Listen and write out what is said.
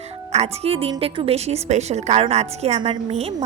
আজকে এই দিনটা একটু বেশি স্পেশাল, কারণ আজকে আমার মেয়ে।